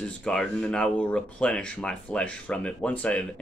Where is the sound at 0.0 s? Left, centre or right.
Centre.